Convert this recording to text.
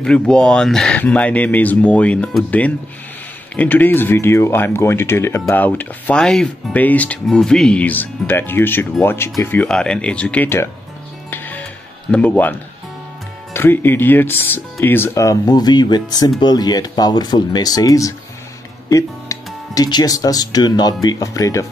Everyone, my name is Moinuddin. In today's video, I'm going to tell you about 5 best movies that you should watch if you are an educator. Number 1. Three Idiots is a movie with simple yet powerful message. It teaches us to not be afraid of